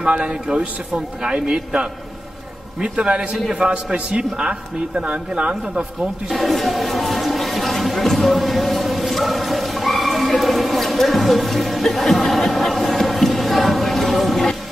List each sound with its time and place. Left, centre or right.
0.0 s speech: right
3.4 s a man's voice: centre
3.7 s speech: right
6.3 s a sound: centre